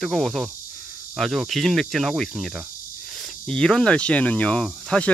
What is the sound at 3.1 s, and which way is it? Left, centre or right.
Cricket, centre.